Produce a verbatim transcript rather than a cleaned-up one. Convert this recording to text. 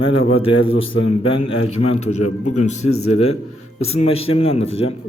Merhaba değerli dostlarım, ben Ercüment Hoca. Bugün sizlere ısınma işlemini anlatacağım.